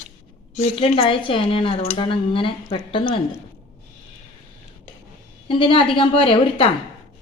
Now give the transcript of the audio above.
വീട്ടിലുണ്ടായ ചേനയാണ്, അതുകൊണ്ടാണ് ഇങ്ങനെ പെട്ടെന്ന് വെന്ത്. എന്തിനാ അധികം പോരെ ഉരുട്ടാം.